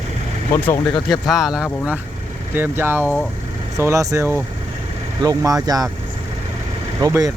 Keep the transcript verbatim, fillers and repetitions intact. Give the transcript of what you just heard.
คนส่งเด็กก็เทียบท่าแล้วครับผมนะ เตรียมจะเอาโซลาร์เซลล์ ลงมาจาก โรเบต